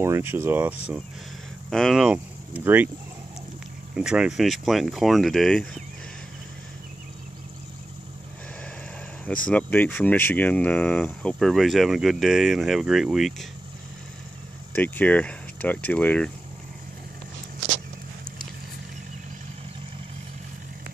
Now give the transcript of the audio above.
4 inches off. So I don't know. Great. I'm trying to finish planting corn today. That's an update from Michigan. Hope everybody's having a good day and have a great week. Take care. Talk to you later.